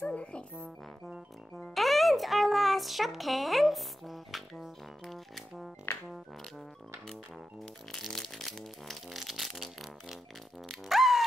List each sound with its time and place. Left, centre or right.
0.1 s a child's voice: centre
1.7 s a child's voice: centre
7.6 s a child's voice: centre